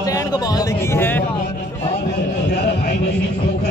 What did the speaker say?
Stand को ball लगी है।